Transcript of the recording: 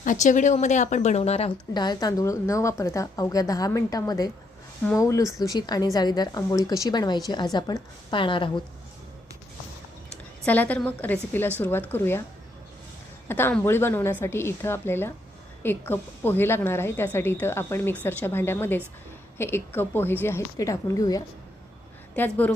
आजच्या व्हिडिओमध्ये आपण बनवणार आहोत डाळ तांदूळ न वापरता अवघ्या 10 मिनिटांमध्ये मऊ लुसलुशीत आणि जाळीदार आंबोळी कशी बनवायची आज आपण पाहणार आहोत. चला तर मग रेसिपीला सुरुवात करूया. आता आंबोळी बनवण्यासाठी इथं आपल्याला 1 कप पोहे लागणार आहे. त्यासाठी इथं आपण मिक्सरच्या भांड्यामध्येच हे 1 कप पोहे जे आहेत ते टाकून घेऊया. त्याचबरोबर.